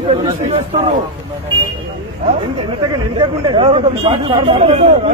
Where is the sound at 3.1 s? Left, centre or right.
Centre.